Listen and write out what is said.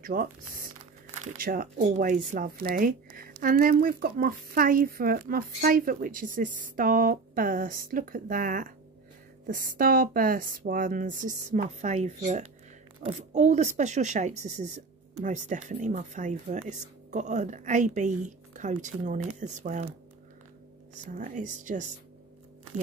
Drops, which are always lovely. And then we've got my favourite, which is this Starburst. Look at that. The Starburst ones. This is my favourite of all the special shapes. This is most definitely my favourite. It's got an AB coating on it as well. So that is just, yeah.